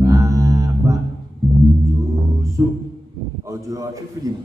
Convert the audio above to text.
Fa, fa, so, so. Ɔnti ɔtwe firi mu.